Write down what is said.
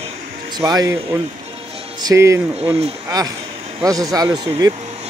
2 und 10 und ach, was es alles so gibt.